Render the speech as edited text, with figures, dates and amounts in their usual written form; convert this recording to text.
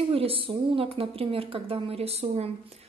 Рисунок, например, когда мы рисуем.